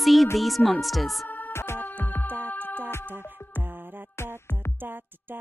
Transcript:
See these monsters.